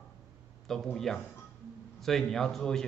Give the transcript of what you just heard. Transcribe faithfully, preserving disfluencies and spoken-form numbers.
都不一样，所以你要做一些。